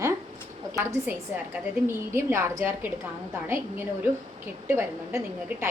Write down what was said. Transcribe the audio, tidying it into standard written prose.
Large സൈസുകാർക്ക്, അതായത് medium ലാർജുകാർക്ക് എടുക്കാവുന്നതാണ്. ഇങ്ങനെ ഒരു കെട്ട് വരുന്നുണ്ട്. നിങ്ങൾക്ക്.